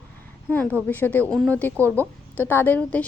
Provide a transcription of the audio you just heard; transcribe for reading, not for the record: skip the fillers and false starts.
হ্যাঁ, ভবিষ্যতে উন্নতি করব। তো তাদের উদ্দেশ্যে।